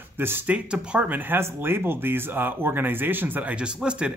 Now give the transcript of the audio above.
The State Department has labeled these organizations that I just listed.